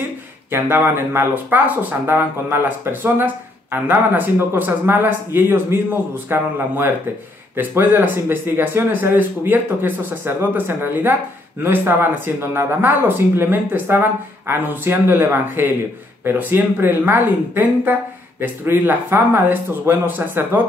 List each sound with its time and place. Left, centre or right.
0.5 s speech: right